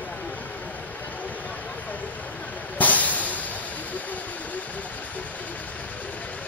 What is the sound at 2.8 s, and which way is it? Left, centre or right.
Drum kit, left.